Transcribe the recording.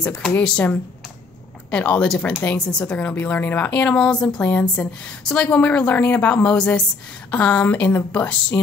Of creation and all the different things. And so they're going to be learning about animals and plants. And so like when we were learning about Moses in the bush, you